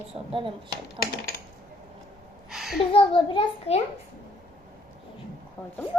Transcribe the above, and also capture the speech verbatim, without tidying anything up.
Sonradan en başa, tamam. Biz abla biraz koyar mısın? Koydum.